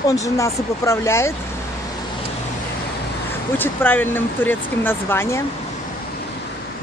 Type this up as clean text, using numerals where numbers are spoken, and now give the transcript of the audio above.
Он же нас и поправляет, учит правильным турецким названием.